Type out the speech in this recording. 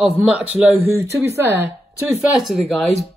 Of Max Lowe, who, to be fair to the guy, he's